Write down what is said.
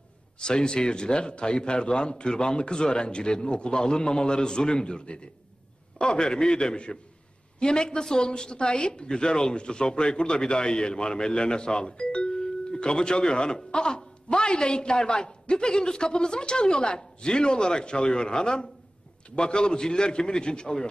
Sayın seyirciler, Tayyip Erdoğan türbanlı kız öğrencilerin okula alınmamaları zulümdür dedi. Aferin, iyi demişim. Yemek nasıl olmuştu Tayyip? Güzel olmuştu. Sofrayı kur da bir daha yiyelim hanım. Ellerine sağlık. Kapı çalıyor hanım. Aa, vay layıklar vay. Güpegündüz kapımızı mı çalıyorlar? Zil olarak çalıyor hanım. Bakalım ziller kimin için çalıyor?